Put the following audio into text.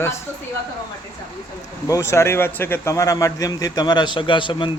ખાસ તો સેવા કરવા માટે જ આવીએ છીએ લોકો. બહુ સારી વાત છે કે તમારા માધ્યમથી તમારા સગા સંબંધી.